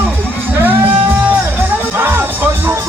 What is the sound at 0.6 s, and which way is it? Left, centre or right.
Music, right.